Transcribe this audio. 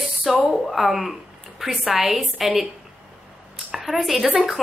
So precise, and it, how do I say, it doesn't